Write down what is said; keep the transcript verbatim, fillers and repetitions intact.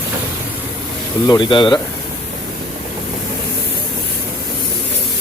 Full ಹೊಡಿತಾ ಇದಾರೆ.